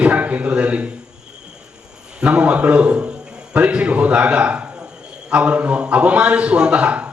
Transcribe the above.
ಕೇಂದ್ರದಲ್ಲಿ ನಮ್ಮ ಮಕ್ಕಳು ಪರೀಕ್ಷೆಗೆ ಹೋದಾಗ ಅವರನ್ನು ಅವಮಾನಿಸುವಂತಹ.